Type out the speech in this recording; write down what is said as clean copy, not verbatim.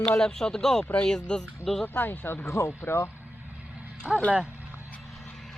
Lepsze od GoPro, jest dużo tańsze od GoPro. Ale.